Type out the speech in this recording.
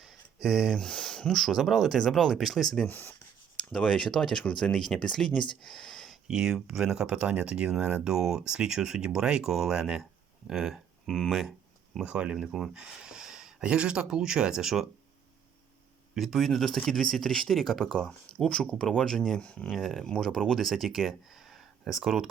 Ну що, забрали та й забрали, пішли собі. Давай я читати, я ж кажу, це не їхня підслідність. І виникає питання тоді в мене до слідчого судді Борейко Олени Михайлівни, по-моєму. А як же ж так виходить, що відповідно до статті 234 КПК обшук у провадженні може проводитися тільки з короткою